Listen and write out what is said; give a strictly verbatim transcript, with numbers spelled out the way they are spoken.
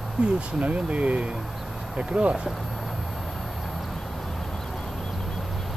Y es un avión de, de acrobacia.